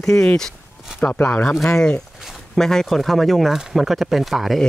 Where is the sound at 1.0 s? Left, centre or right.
Left; by 4.6 s centre.